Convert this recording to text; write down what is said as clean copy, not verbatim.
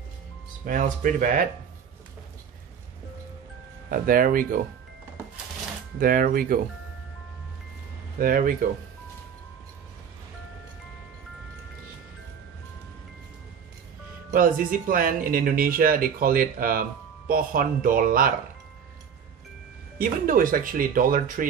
Smells pretty bad. There we go. There we go. There we go. Well, ZZ plant in Indonesia, they call it pohon dolar. Even though it's actually Dollar Tree.